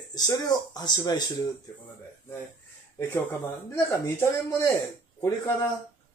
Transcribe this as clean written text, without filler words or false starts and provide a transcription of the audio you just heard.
それを発売するっていうことでね、強化版。で、なんか見た目もね、これかな。